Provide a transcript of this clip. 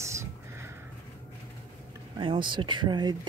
I also tried